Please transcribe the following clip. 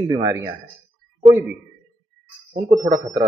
बीमारियां हैं कोई भी, उनको थोड़ा खतरा।